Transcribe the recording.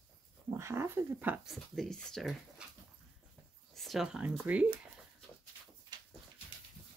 Well, half of the pups at least are still hungry.